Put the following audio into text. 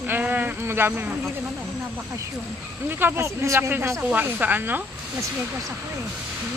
Eh, madami na. Hindi naman ako nabakasyon. Hindi ka po Kasi Las nila kinukuha Vegas ako eh. sa ano? Las Vegas ako eh.